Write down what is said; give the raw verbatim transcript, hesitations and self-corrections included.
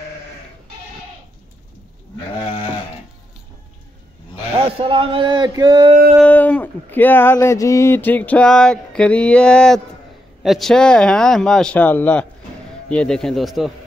अस्सलाम वालेकुम, क्या हाल है जी? ठीक ठाक, खैरियत? अच्छा है, माशाअल्लाह। ये देखें दोस्तों।